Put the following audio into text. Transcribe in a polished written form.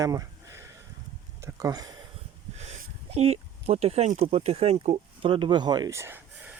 Така. І потихеньку-потихеньку продвигаюсь.